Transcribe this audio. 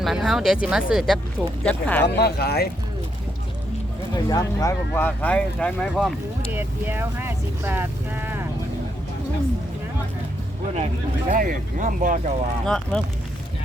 มันเฮาเดี๋ยวสิมาซื้อจักถุงจักถาด ทำมาขาย พยายามขายบอกว่าขายใช้ไหมพร้อม หมูเด็ดเดียว50 บาทค่ะ ผู้ไหนได้งามบ่เจ้าว่า เนาะมึง